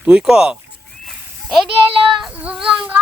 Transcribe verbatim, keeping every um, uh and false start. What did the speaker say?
তুই ক। এটি হলো।